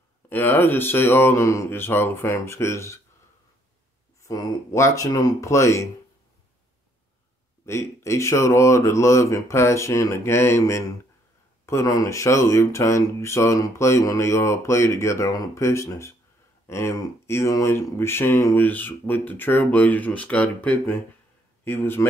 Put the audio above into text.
Yeah, I just say all of them is Hall of Famers because from watching them play, they showed all the love and passion in the game and put on the show every time you saw them play when they all played together on the Pistons. And even when Rasheed was with the Trailblazers with Scottie Pippen, he was